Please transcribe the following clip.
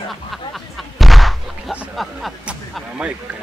Wampaye ku.